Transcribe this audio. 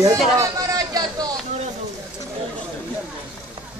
Maradjatok!